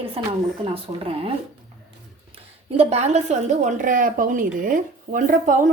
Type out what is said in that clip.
நான் உங்களுக்கு சொல்கிறேன். இந்த பேங்கிள்ஸ் வந்து 1.5 பவுன். இது 1.5 பவுன்.